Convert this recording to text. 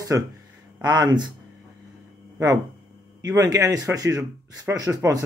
And, well, you won't get any switch response.